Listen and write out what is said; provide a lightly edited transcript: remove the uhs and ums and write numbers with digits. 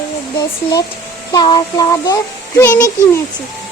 Bracelet, flower flower দিয়ে ট্রেনে কিনেছি।